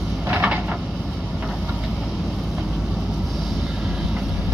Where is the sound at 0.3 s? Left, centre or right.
Centre.